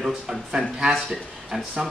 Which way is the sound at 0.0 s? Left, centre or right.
Centre.